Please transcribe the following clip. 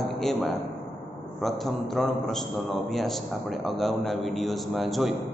એમાં પ્રથમ ત્રણ પ્રશ્નોનો અભ્યાસ આપણે અગાઉના વિડીયોઝમાં જોયો.